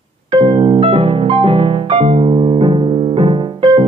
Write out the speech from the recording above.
(no speech)